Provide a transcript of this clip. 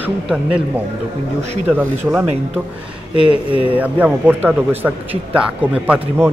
Nel mondo, quindi uscita dall'isolamento e abbiamo portato questa città come patrimonio.